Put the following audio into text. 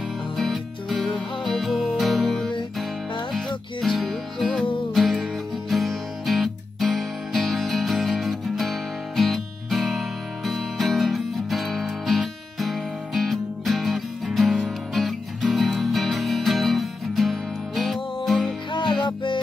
আমি তোর হব বলে এত কিছু করি। মন খারাপে।